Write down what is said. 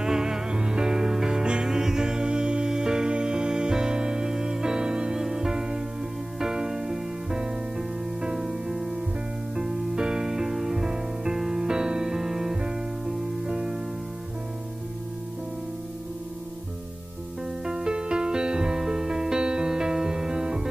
With you.